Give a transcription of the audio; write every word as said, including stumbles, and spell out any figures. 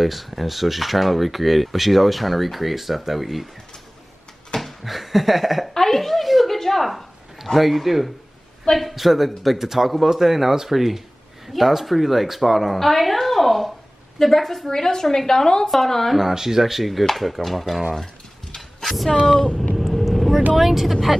And so she's trying to recreate it, but she's always trying to recreate stuff that we eat. I usually do a good job. No, you do. Like, especially like, like the Taco Bell thing, that was pretty, yeah. That was pretty like spot on. I know. The breakfast burritos from McDonald's, spot on. Nah, she's actually a good cook, I'm not gonna lie. So we're going to the pet